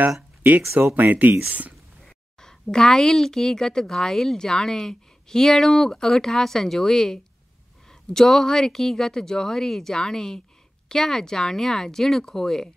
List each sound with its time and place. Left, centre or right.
0.4 s speech: right
2.4 s a woman's voice: centre